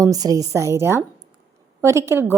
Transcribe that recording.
ഓം ശ്രീ സായിരാം. ഒരിക്കൽ.